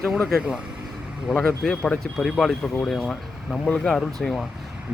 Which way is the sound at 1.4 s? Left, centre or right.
Centre.